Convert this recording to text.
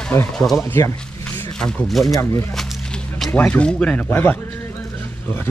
Đây cho các bạn xem. Hàng khủng của anh em nhỉ. Quái thú, cái này là quái vật.